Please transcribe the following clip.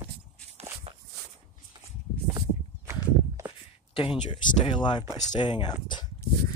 Danger, stay alive by staying out.